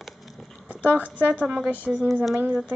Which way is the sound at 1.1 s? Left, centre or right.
Right.